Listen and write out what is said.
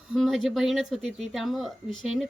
माझी बहीणच होती ती, त्यामुळं विषय नाही.